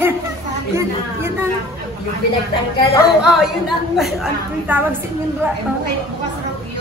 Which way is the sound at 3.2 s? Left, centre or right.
Centre.